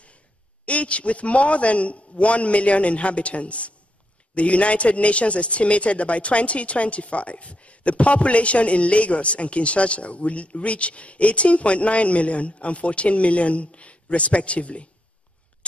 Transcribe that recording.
each with more than 1 million inhabitants. The United Nations estimated that by 2025, the population in Lagos and Kinshasa will reach 18.9 million and 14 million, respectively.